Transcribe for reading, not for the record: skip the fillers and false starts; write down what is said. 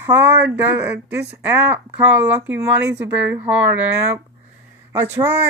Hard. This app called Lucky Money is a very hard app. I tried.